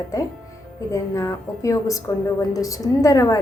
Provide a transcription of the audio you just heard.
ಇದನ್ನು ಉಪಯೋಗಿಸ್ಕೊಂಡು ಒಂದು ಸುಂದರವಾದ.